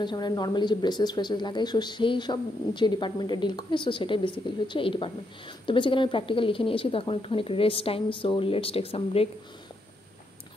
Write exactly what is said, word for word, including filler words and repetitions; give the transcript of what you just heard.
আমরা নর্মালি যে braces phrases লাগাই, সো সেই সব যে ডিপার্টমেন্টে ডিল করে, সো সেটাই বেসিক্যালি হচ্ছে এই ডিপার্টমেন্ট। তো বেসিক্যালি আমি প্র্যাকটিক্যাল লিখে নিয়েছি, তো এখন একটুখানি rest time, so let's take some break.